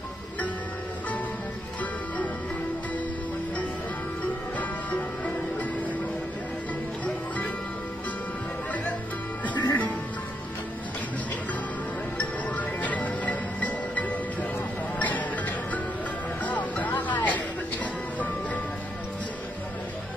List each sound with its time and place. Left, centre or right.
4.6 s music: left
9.4 s music: left
12.2 s music: left